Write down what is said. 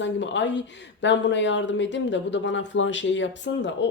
Kimi ay ben buna yardım edeyim de bu da bana falan şeyi yapsın da o.